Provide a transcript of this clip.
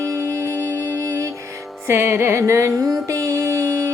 శరణంటి.